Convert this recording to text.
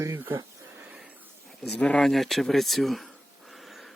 Збирання чебрецю.